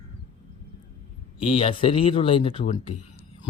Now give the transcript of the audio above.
ఈ అశరీరులైనటువంటి.